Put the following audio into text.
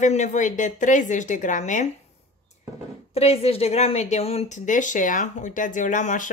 Avem nevoie de 30 de grame. 30 de grame de unt de shea. Uitați, eu l-am așa.